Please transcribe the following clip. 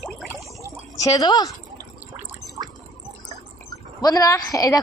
ছেড়ে দেবো বন্ধুরা। এই দেখো।